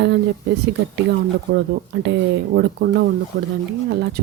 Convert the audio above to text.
అని చెప్పేసి గట్టిగా ఉండకూడదు, అంటే ఉడకకుండా ఉండకూడదండి. అలా.